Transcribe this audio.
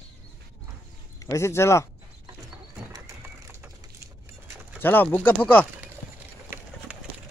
হয়েছে, চলো চলো, বুগ্গা ফুকো।